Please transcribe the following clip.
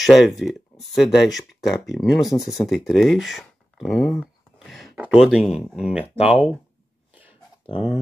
Chevy C10 picape 1963, tá? Toda em metal, tá?